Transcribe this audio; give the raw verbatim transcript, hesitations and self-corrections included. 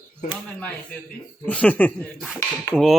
ว่ามันไม่ซื้อติ โอ้